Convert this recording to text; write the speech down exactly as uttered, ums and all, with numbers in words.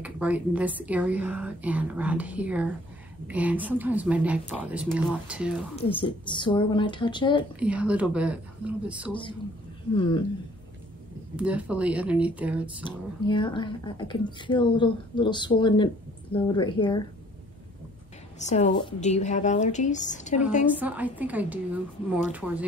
Right in this area and around here. And sometimes my neck bothers me a lot too. Is it sore when I touch it? Yeah, a little bit, a little bit sore. Hmm. Definitely underneath there it's sore. Yeah, I, I can feel a little, little swollen lymph node right here. So, do you have allergies to anything? Uh, so I think I do more towards